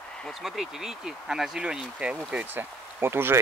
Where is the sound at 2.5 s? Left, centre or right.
Right.